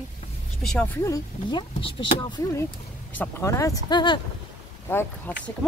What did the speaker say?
Speciaal voor jullie. Ja, speciaal voor jullie. Ik stap er gewoon uit. Kijk, hartstikke mooi.